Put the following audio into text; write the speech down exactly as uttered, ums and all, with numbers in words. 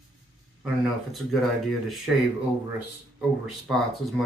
I don't know if it's a good idea to shave over, over spots as much.